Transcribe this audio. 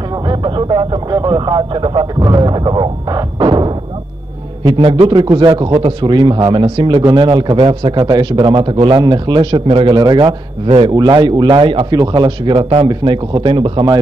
חיובי, פשוט היה שם גבר אחד שדפק את כל העסק עבור. התנגדות ריכוזי הכוחות הסוריים המנסים לגונן על קווי הפסקת האש ברמת הגולן נחלשת מרגע לרגע, ואולי אולי אפילו חלה שבירתם בפני כוחותינו בכמה.